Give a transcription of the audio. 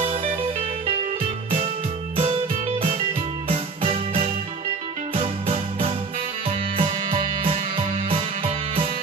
(no speech)